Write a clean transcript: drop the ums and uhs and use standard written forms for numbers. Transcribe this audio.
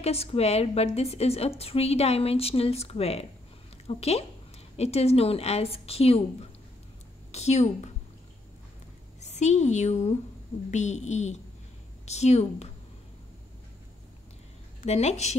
A square, but this is a three-dimensional square. Okay, it is known as cube. Cube. C-U-B-E. Cube. The next